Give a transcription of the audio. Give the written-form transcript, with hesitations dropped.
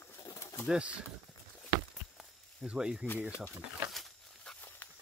This is what you can get yourself into.